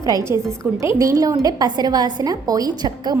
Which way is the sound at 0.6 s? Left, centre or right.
Right.